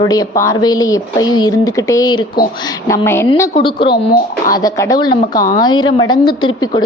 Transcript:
பார்வையில் எப்பயும் இருந்துக்கிட்டே இருக்கும். நம்ம என்ன கொடுக்குறோமோ அதை கடவுள் நமக்கு 1000 மடங்கு திருப்பி.